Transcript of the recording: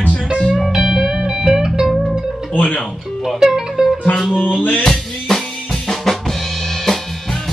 Accents? Or no? What? Time won't let me.